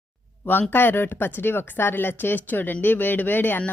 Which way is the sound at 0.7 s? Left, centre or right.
Left.